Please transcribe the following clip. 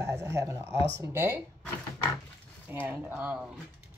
Guys are having an awesome day. And